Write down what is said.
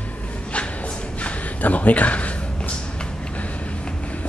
Tá bom, vem cá.